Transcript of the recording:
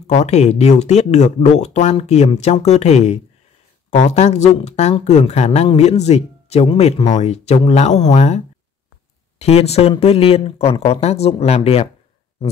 Có thể điều tiết được độ toan kiềm trong cơ thể, có tác dụng tăng cường khả năng miễn dịch, chống mệt mỏi, chống lão hóa. Thiên Sơn Tuyết Liên còn có tác dụng làm đẹp.